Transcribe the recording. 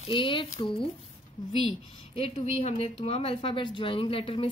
A to V। A to V हमने तमाम alphabets joining letter में।